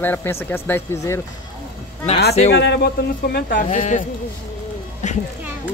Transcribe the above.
Galera pensa que S10 Piseiro nasceu. Ah, tem galera botando nos comentários. É.